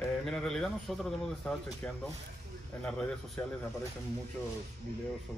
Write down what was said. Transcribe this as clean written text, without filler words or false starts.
Mira, en realidad nosotros hemos estado chequeando en las redes sociales, aparecen muchos videos sobre